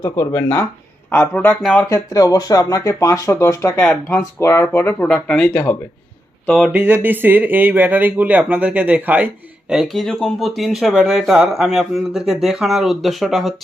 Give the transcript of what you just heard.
করবেন না। আর প্রোডাক্ট নেওয়ার ক্ষেত্রে অবশ্যই আপনাকে 510 টাকা অ্যাডভান্স করার পরে প্রোডাক্টটা নিতে হবে। তো ডিজেডিসির এই ব্যাটারিগুলি আপনাদেরকে দেখাই। এই কিজু কম্পু 300 ব্যাটারিটার আমি আপনাদেরকে দেখানোর উদ্দেশ্যটা হচ্ছে।